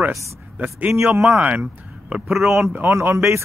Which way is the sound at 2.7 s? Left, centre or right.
Right.